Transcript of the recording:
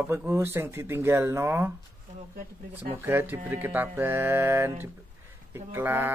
Apa iku sing ditinggalno? Semoga diberi Semoga diberi ketabahan, ikhlas.